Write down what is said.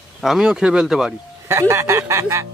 আমিও খেয়ে ফেলতে পারি।